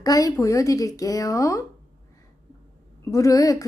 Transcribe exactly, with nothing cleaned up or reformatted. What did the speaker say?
가까이 보여드릴게요. 물을